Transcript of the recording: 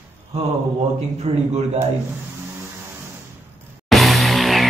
Oh, working pretty good, guys.